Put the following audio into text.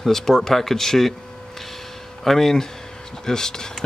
The sport package sheet. I mean, just.